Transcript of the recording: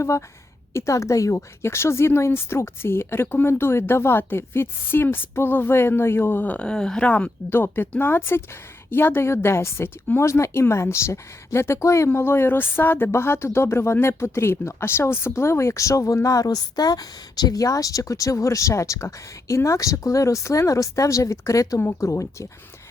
І так даю. Якщо згідно інструкції рекомендую давати від 7,5 грам до 15, я даю 10, можна і менше. Для такої малої розсади багато добрива не потрібно, а ще особливо, якщо вона росте чи в ящику, чи в горшечках. Інакше, коли рослина росте вже в відкритому ґрунті.